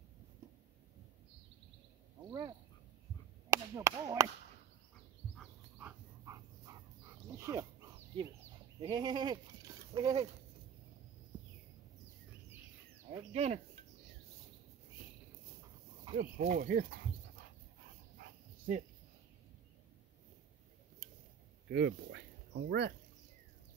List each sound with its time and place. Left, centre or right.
2.2 s speech: centre
3.4 s chop: centre
5.4 s dog: centre
8.8 s speech: centre
13.1 s speech: right
16.2 s speech: right
18.1 s dog: right
21.0 s a sound: right
21.7 s speech: right